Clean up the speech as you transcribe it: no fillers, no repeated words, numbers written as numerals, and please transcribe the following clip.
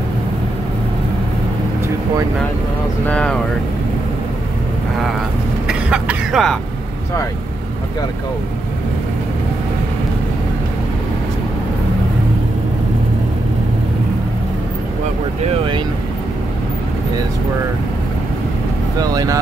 2.9 miles an hour. Sorry, I've got a cold. What we're doing is we're filling up.